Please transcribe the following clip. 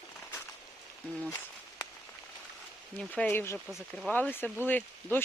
Ось. Німфеї вже позакривалися були. Дощ.